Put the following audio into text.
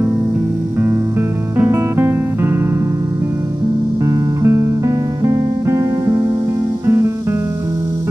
(no speech)